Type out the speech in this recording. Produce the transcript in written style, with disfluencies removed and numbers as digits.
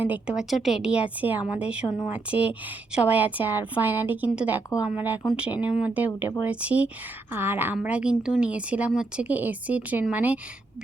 দেখতে পাচ্ছ টেডি আছে, আমাদের সোনু আছে, সবাই আছে। আর ফাইনালি কিন্তু দেখো আমরা এখন ট্রেনের মধ্যে উঠে পড়েছি। আর আমরা কিন্তু নিয়েছিলাম হচ্ছে কি এসি ট্রেন, মানে।